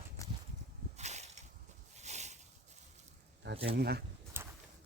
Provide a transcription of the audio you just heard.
다 됐나?